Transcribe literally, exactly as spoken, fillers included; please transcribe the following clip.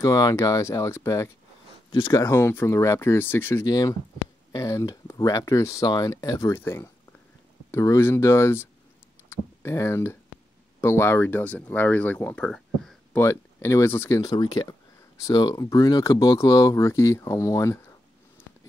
Going on, guys? Alex back. Just got home from the Raptors Sixers game, and the Raptors sign everything. DeRozan does, and but Lowry doesn't. Lowry's like one per. But anyways, let's get into the recap. So Bruno Caboclo, rookie on one.